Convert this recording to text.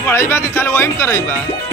पढ़ाईबा कि खाली वही में करैबा?